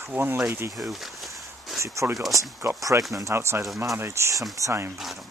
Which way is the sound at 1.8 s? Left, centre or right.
Right.